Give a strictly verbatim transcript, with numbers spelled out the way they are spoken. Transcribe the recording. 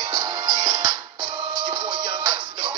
Your boy Young Hus in the